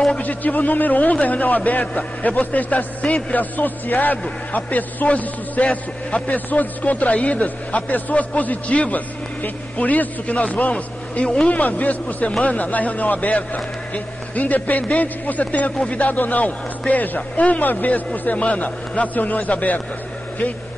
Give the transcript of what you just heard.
O objetivo número 1 da reunião aberta é você estar sempre associado a pessoas de sucesso, a pessoas descontraídas, a pessoas positivas. Okay? Por isso que nós vamos em uma vez por semana na reunião aberta. Okay? Independente que você tenha convidado ou não, esteja uma vez por semana nas reuniões abertas. Okay?